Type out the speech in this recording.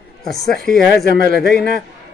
الصحي. هذا ما لدينا.